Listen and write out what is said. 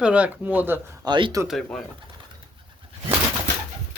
Jak młode. A i tutaj mają.